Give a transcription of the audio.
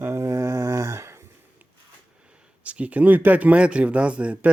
Скільки? Ну і 5 метрів, да,